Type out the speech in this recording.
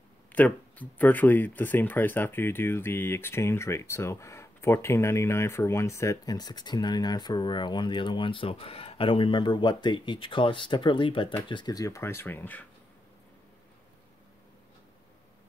They're virtually the same price after you do the exchange rate. So $14.99 for one set and $16.99 for one of the other ones. So I don't remember what they each cost separately, but that just gives you a price range.